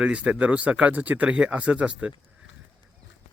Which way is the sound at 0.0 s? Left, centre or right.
Centre.